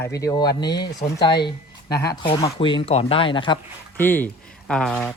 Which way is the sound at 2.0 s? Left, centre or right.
Centre.